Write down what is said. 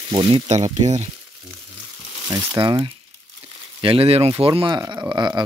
Bonita la piedra. Ahí está, ¿ve? Ya le dieron forma a